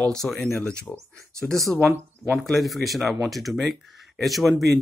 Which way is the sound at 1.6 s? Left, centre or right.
Centre.